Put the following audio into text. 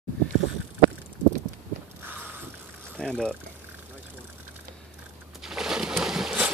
Stand up. Nice one.